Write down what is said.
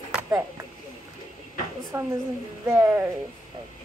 Thick. This slime is very thick.